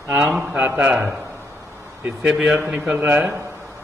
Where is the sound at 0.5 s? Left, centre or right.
Right.